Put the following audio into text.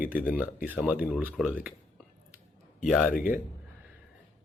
ಇದನ್ನು, ಈ ಸಮಾಧಿನ ಉಳಿಸ್ಕೊಳ್ಳೋದಕ್ಕೆ. ಯಾರಿಗೆ?